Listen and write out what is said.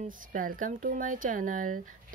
Welcome to my channel.